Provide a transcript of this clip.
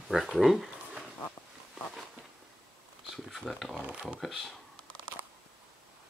Rec Room. Just wait for that to autofocus.